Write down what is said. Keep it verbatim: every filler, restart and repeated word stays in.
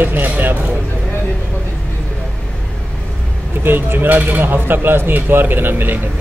देख लें अपने आप को, क्योंकि जुमेरात, जुम्मा, हफ्ता क्लास नहीं, इतवार के दिन हम मिलेंगे।